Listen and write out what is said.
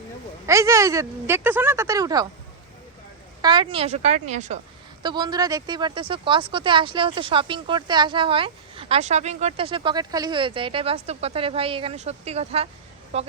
এই যে এই যে দেখতেছো না, তাড়াতাড়ি উঠাও, কার্ড নিয়ে আসো, কার্ড নিয়ে আসো। তো বন্ধুরা দেখতেই পারতেছো, কস্টকোতে আসলে হচ্ছে শপিং করতে আসা হয়, আর শপিং করতে আসলে পকেট খালি হয়ে যায়। এটাই বাস্তব কথা রে ভাই, এখানে সত্যি কথা। পকেট।